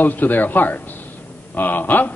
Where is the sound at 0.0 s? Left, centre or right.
Left.